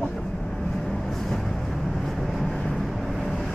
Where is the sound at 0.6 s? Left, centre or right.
Centre.